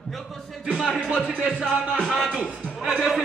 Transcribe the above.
Eu tô cheio de marra e vou te deixar amarrado. É desse